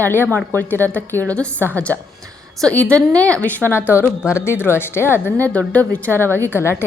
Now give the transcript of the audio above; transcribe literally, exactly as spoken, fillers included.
ಅಳಿಯ ಮಾಡ್ಕೊಳ್ತೀರಾ ಅಂತ ಕೇಳೋದು ಸಹಜ. ಸೊ ಇದನ್ನೇ ವಿಶ್ವನಾಥ್ ಅವರು ಬರೆದಿದ್ರು ಅಷ್ಟೇ, ಅದನ್ನೇ ದೊಡ್ಡ ವಿಚಾರವಾಗಿ ಗಲಾಟೆ.